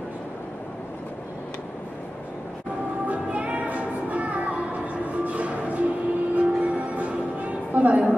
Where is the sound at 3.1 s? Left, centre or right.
Right.